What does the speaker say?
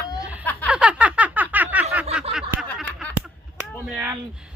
บ่แมน